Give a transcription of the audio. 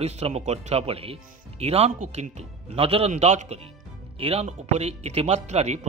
ପରିଶ୍ରମ କରୁଥିବା ବେଳେ ଇରାନକୁ କିନ୍ତୁ ନଜରଅନ୍ଦାଜ କରି ଇରାନ ଉପରେ ଏତେ ମାତ୍ରାରେ।